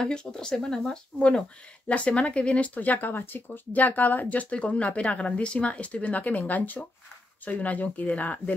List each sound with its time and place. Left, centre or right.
0.0 s speech: centre
1.9 s speech: centre